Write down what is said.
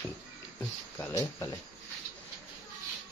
Kale, kale.